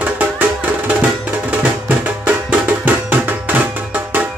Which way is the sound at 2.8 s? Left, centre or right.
Right.